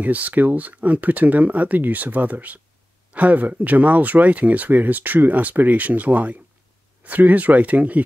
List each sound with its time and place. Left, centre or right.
0.0 s speech: right